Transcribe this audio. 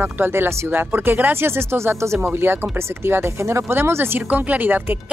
Actual de la ciudad, porque gracias a estos datos de movilidad con perspectiva de género podemos decir con claridad que